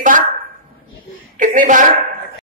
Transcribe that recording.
बार? कितनी बार?